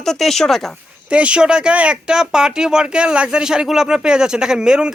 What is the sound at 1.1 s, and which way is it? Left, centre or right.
A man's voice, centre.